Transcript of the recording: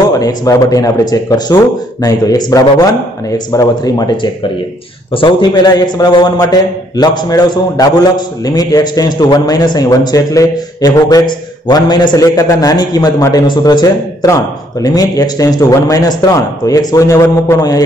અને x બરાબર 10 આપણે ચેક કરશું નહીં. તો x બરાબર 1 અને x બરાબર 3 માટે ચેક કરીએ. તો સૌથી પહેલા x બરાબર 1 માટે લક્ષ મેળવશું, ડાબુ લક્ષ, limit x tends to 1 minus, અહીં 1 છે એટલે f of x 1 minus એટલે એક કરતા નાની કિંમત માટેનું સૂત્ર છે 3. તો limit x tends to 1 minus 3, તો x હોય ને 1 મૂકવાનું, અહીંયા.